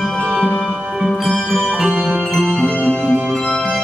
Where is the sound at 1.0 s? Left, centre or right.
Centre.